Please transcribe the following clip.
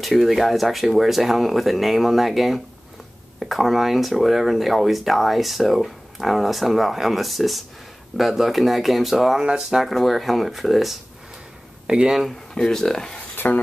Two of the guys actually wears a helmet with a name on that game, the Carmines or whatever, and they always die, so I don't know, something about helmets, just bad luck in that game, so I'm just not going to wear a helmet for this. Again, here's a turn.